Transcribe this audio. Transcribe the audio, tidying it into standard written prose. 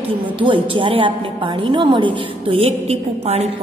કિંમત હોય. જ્યારે આપને પાણી ન મળે તો એક ટીપું પાણી.